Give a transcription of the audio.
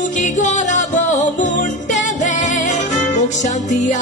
की गोराबो म्हणटले मोग शांती.